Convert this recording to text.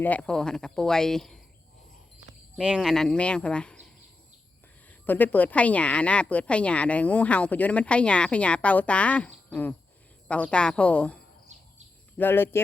และพ่อหันกับป่วย แมงอันนั้นแมงไปว่า เพิ่นไปเปิดไผ่หญ้านะเปิดไผ่หญ้าได้งูเห่าเพนอยู่มันไผ่หญ้าไผ่หญ้าเป่าตา เป่าตาพ่อ เราเลยเจ็บ